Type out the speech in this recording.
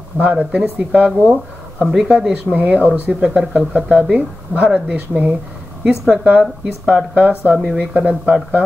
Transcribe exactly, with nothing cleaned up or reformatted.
भारत, यानी Chicago America देश में है और उसी प्रकार कलकत्ता भी भारत देश में है। इस प्रकार इस पाठ का, स्वामी विवेकानंद पाठ का।